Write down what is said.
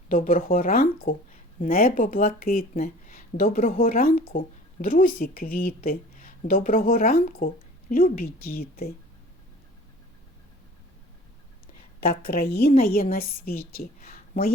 Доброго ранку, небо блакитне, доброго ранку, друзі квіти, доброго ранку, любі діти. Та країна є на світі. Моя.